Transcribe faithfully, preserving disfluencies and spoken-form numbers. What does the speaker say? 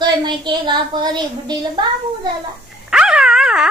तोय मै केला परी बुढीला बाबू झाला. आहा.